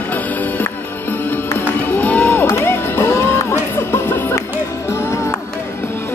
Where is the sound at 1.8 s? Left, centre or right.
Left.